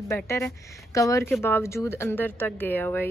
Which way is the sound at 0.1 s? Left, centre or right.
Centre.